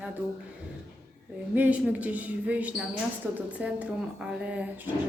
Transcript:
Na dół. Mieliśmy gdzieś wyjść na miasto, do centrum, ale szczerze